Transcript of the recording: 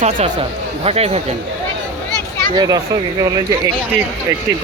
আচ্ছা আচ্ছা, ঢাকায় থাকেন। প্রিয় দর্শক, দেখতে পারলেন যে একটি একটি।